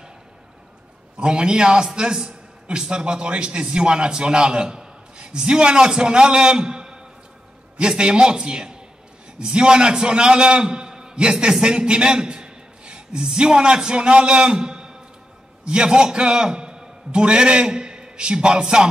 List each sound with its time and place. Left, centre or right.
1.1 s a man's voice: right